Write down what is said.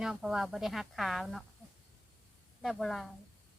น้องเพราะว่าบ่ได้หักขาวเนาะ ได้บ่หลาย